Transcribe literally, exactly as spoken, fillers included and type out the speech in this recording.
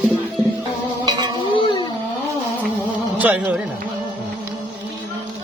ช่วยเธอนี่นะ.